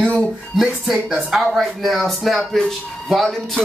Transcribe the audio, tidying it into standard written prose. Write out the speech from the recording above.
New mixtape that's out right now, Snappage Volume 2.